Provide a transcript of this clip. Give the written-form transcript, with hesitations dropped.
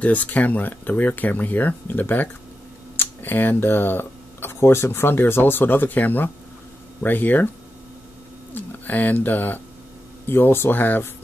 This camera, the rear camera here in the back, and of course in front there's also another camera right here, and you also have